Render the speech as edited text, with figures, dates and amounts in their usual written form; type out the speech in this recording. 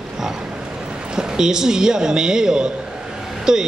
啊，也是一样，没有对。